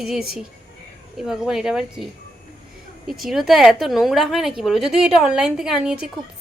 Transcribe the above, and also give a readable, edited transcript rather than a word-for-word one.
ভিজিয়েছি। এ ভগবান, এটা আবার কি? এই চিরতা এত নোংরা হয় না কি বলবো। যদিও এটা অনলাইন থেকে আনিয়েছি, খুব।